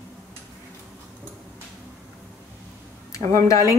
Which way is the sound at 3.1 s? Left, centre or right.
Left.